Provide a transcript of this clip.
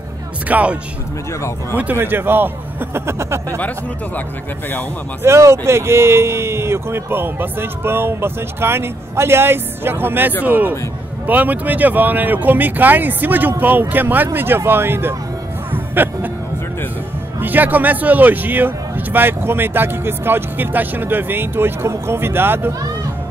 Scald. Muito medieval. Muito medieval. Tem várias frutas lá, se você quiser pegar uma, maçã. Eu peguei. Eu comi pão, bastante pão, bastante carne. Aliás, já começo. Pão é muito medieval, né? Eu comi carne em cima de um pão, o que é mais medieval ainda. Com certeza. E já começa o elogio. A gente vai comentar aqui com o Scout o que ele tá achando do evento hoje como convidado.